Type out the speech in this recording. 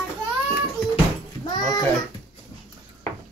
Okay.